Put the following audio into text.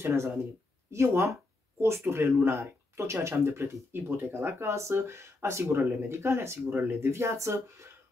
Funcționează la mine. Eu am costurile lunare, tot ceea ce am de plătit, ipoteca la casă, asigurările medicale, asigurările de viață,